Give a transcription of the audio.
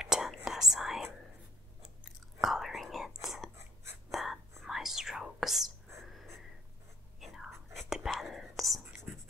Pretend as I'm coloring it that my strokes, you know, it depends.